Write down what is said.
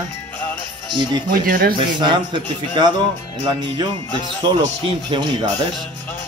Y dice, Besan certificado el anillo de solo 15 unidades.